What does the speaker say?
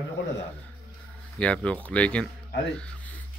Yo'qoladi hali. Gap yo'q, lekin Hali.